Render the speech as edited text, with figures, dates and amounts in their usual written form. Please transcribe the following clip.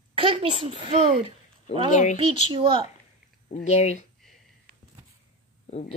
Cook me some food, or I'm gonna beat you up. Gary.